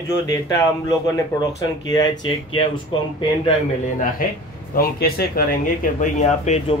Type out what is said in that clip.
जो डेटा हम लोगों ने प्रोडक्शन किया है, चेक किया है, उसको हम पेन ड्राइव में लेना है। तो हम कैसे करेंगे कि भाई यहाँ पे जो